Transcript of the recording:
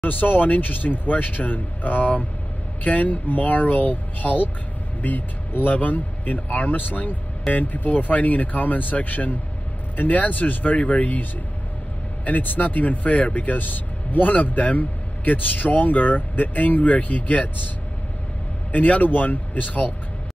I saw an interesting question. Can Marvel Hulk beat Levan in arm wrestling? And people were fighting in the comment section, and the answer is very, very easy. And it's not even fair because one of them gets stronger the angrier he gets, and the other one is Hulk.